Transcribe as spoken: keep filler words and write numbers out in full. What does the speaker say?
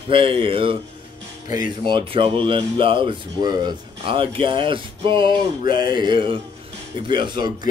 Pale. Pays more trouble than love's worth. I guess for real. It feels so good.